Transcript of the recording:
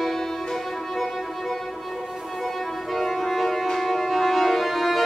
(no speech)